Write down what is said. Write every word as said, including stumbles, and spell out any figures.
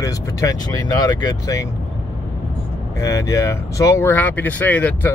Is potentially not a good thing. And yeah, so we're happy to say that uh,